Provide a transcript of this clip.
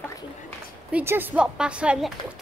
We just walked past her and